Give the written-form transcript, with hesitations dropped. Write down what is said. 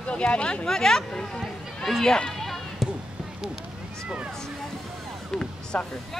Go, Gabby. Come on, Gab. Yeah. Ooh, ooh, sports. Ooh, soccer.